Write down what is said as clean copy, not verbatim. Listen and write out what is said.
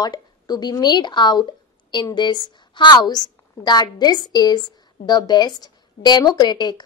To be made out in this House that this is the best democratic.